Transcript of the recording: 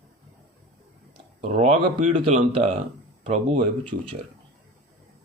రోగపీడితులంతా ప్రభు వైపు చూచారు.